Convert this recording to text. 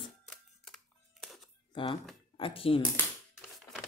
Tá? A quina.